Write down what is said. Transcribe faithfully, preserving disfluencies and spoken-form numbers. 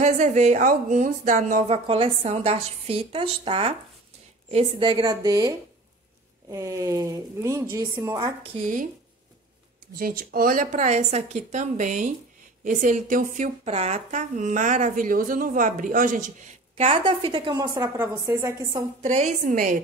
Reservei alguns da nova coleção da Arte Fitas, tá? Esse degradê é lindíssimo aqui. Gente, olha pra essa aqui também. Esse ele tem um fio prata maravilhoso. Eu não vou abrir. Ó, gente, cada fita que eu mostrar pra vocês aqui são três metros.